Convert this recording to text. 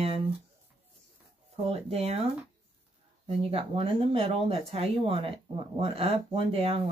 And pull it down. Then you got one in the middle. That's how you want it. One up, one down,